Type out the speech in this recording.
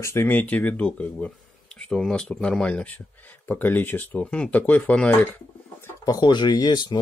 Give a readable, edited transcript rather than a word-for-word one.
Что имейте в виду, как бы, что у нас тут нормально все по количеству. Ну, такой фонарик. Похожие есть, но.